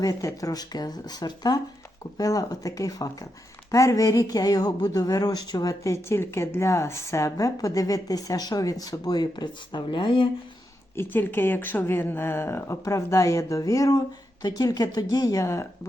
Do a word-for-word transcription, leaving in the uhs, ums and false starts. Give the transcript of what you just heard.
Трошки сорта, купила отакий факел. Перший рік я його буду вирощувати тільки для себе, подивитися, що він собою представляє. І тільки якщо він оправдає довіру, то тільки тоді я